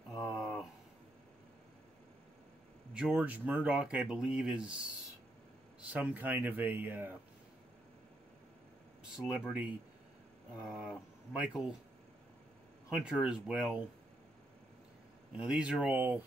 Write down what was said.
George Murdock, I believe, is some kind of a celebrity. Michael Hunter as well. You know, these are all